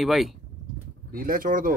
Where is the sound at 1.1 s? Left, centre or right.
Right.